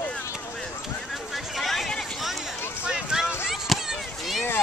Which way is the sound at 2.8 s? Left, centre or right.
Centre.